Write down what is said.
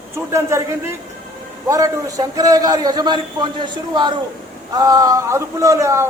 చూడడం జరిగింది. వారు అటు శంకరయ్య గారి యజమానికి ఫోన్ చేశారు. వారు అదుపులో.